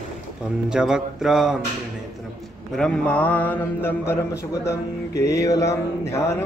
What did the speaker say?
पञ्चवक्त्रं त्रिनेत्रं ब्रह्मानन्दं परमसुखदं केवलं ध्यानं।